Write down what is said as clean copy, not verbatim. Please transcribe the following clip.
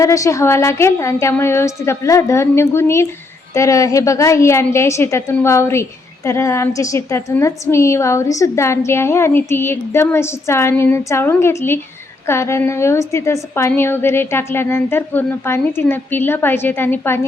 अशी हवा लागेल आणि त्यामुळे व्यवस्थित आपलं धन निघून येईल. तर हे बघा, ही आणली आहे शेतातून वावरी. तर आमच्या शेतातूनच मी वावरीसुद्धा आणली आहे आणि ती एकदम अशी चाळणीनं चाळून घेतली, कारण व्यवस्थित असं पाणी वगैरे टाकल्यानंतर पूर्ण पाणी तिनं पिलं पाहिजेत आणि पाणी.